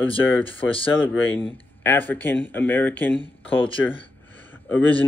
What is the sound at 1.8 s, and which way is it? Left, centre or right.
Speech, centre.